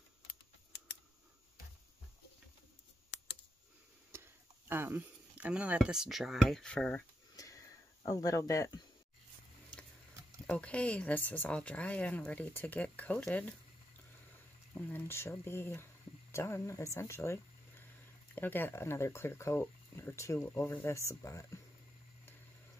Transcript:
I'm going to let this dry for a little bit. Okay, this is all dry and ready to get coated. And then she'll be done, essentially. It'll get another clear coat or two over this, but.